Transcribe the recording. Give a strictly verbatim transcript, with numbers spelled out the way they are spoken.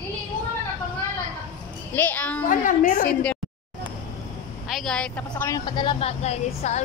Li ang sender. Hi guys, tapos na kami ng padala ba guys sa.